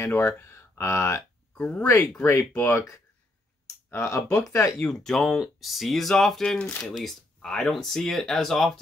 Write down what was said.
Great, great book. A book that you don't see as often, at least I don't see it as often.